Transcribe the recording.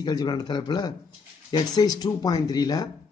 Algebra தலைப்பில் exercise 2.3ல்.